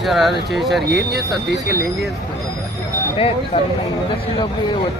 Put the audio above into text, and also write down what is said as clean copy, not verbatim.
చేశారు, ఏం చేస్తారు? తీసుకెళ్ళి ఏం చేస్తారు? అంటే తను ఇండస్ట్రీలోకి.